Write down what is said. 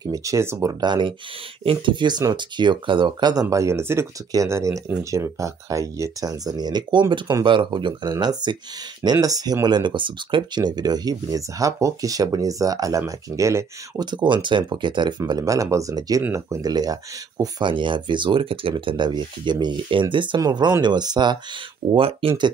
Kimichezo, burudani, interviews na matukio kadha wa kadha ambayo yanazidi kutokea ndani na nje ya mipaka ya Tanzania. Ni kuombe tu kwamba hujaungana nasi, nenda sehemu iliyoandikwa subscribe chini ya video hii, bonyeza hapo, kisha bonyeza alama ya kengele, utakuwa on time pokea taarifa mbalimbali ambazo zinajiri na kuendelea kufanya vizuri katika mitandao ya kijamii. And this time around ni wasaa wa.